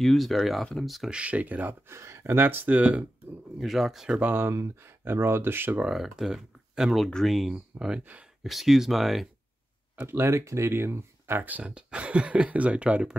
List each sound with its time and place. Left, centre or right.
0.0 s speech: centre
1.1 s speech: centre
2.0 s speech: right; by 3.1 s centre
3.5 s speech: centre
4.2 s speech: right
4.5 s speech: right
5.9 s speech: centre
7.5 s speech: centre
8.5 s speech: centre
9.9 s speech: right; by 13.2 s centre